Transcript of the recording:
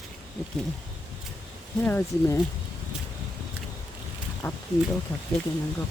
이렇게 헤어짐의 아픔도 겪게 되는 것.